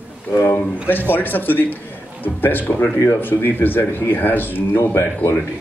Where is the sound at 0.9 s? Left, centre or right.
Left.